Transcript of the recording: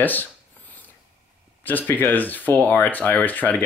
This, just because full arts, I always try to get